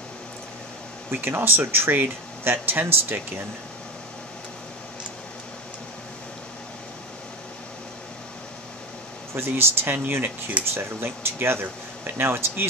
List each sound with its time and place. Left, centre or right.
1.1 s speech: right
9.3 s speech: right